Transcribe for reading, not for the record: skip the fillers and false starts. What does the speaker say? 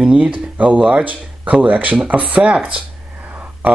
You need a large collection of facts.